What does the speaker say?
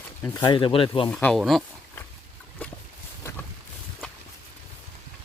ยังไคแต่บ่ได้ท่วมเข่าเนาะ